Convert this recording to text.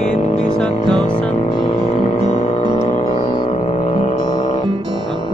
Bisa kau sentuh.